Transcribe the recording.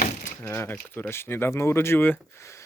które się niedawno urodziły.